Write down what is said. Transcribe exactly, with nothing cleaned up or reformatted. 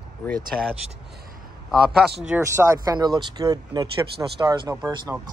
Reattached. Uh, passenger side fender looks good. No chips, no stars, no bursts, no